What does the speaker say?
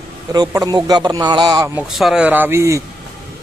Ropar, Moga, Barnala, Muktsar, Ravi.